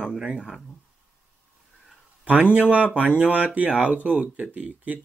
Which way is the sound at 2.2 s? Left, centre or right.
Right.